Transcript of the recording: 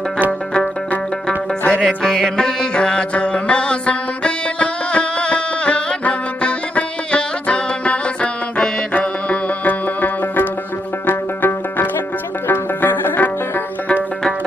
གསེར་གྱི་མི་ཡ་མཛོ་མོ་སོང་པའི་ལོ། ནོར་གྱི་མི་ཡ་མཛོ་མོ་སོང་པའི་ལོ།